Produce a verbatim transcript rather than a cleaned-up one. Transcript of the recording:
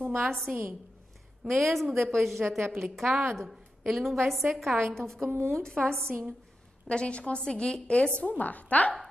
Esfumar assim, mesmo depois de já ter aplicado, ele não vai secar, então fica muito facinho da gente conseguir esfumar, tá?